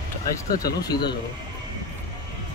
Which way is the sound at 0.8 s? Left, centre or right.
Centre.